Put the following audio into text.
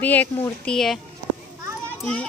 भी एक मूर्ति है।